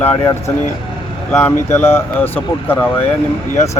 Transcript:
अडीअडचणीला आम्ही त्याला सपोर्ट करावा यासाठी.